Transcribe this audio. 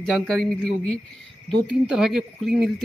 जानकारी मिली होगी। 2-3 तरह के खुकरी मिलते।